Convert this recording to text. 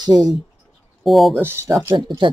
See all the stuff that